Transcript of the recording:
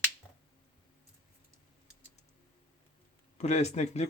Böyle esneklik.